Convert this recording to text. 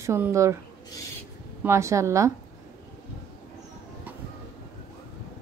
সুন্দর, মাশাআল্লাহ।